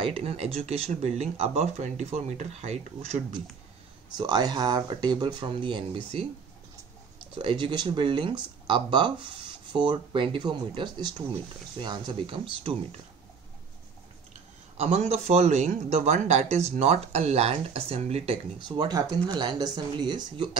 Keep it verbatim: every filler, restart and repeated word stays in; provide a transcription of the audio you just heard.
In an educational building above twenty-four meter height should be. So I have a table from the N B C. So educational buildings above four twenty-four meters is two meters. So the answer becomes two meter. Among the following, the one that is not a land assembly technique. So what happens in a land assembly is you